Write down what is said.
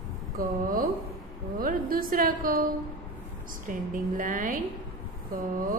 Curve और दूसरा curve, standing line, curve.